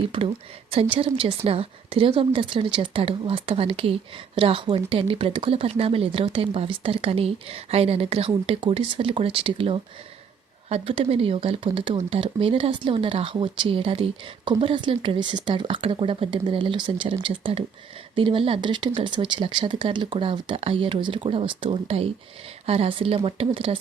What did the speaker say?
ఇప్పుడు సంచారం చేసిన తిరోగమన దశలను చేస్తాడు. వాస్తవానికి రాహు అంటే అన్ని ప్రతికూల పరిణామాలు ఎదురవుతాయని భావిస్తారు. కానీ ఆయన అనుగ్రహం ఉంటే కోటీశ్వర్లు కూడా చిటికలో అద్భుతమైన యోగాలు పొందుతూ ఉంటారు. మీనరాశిలో ఉన్న రాహు వచ్చే ఏడాది కుంభరాశిలో ప్రవేశిస్తాడు. అక్కడ కూడా 18 నెలలు సంచారం చేస్తాడు. దీనివల్ల అదృష్టం కలిసి వచ్చి లక్షాధికారులు కూడా అయ్యే రోజులు కూడా వస్తూ ఉంటాయి. ఆ రాశుల్లో మొట్టమొదటి రాశి.